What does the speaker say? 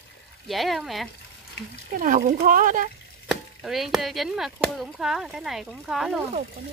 Dễ hơn mẹ. Cái nào cũng khó đó. Sầu riêng chưa chín mà khui cũng khó, cái này cũng khó luôn.